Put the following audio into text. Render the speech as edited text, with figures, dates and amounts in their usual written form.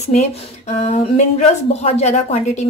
इसमें मिनरल्स बहुत ज़्यादा क्वांटिटी।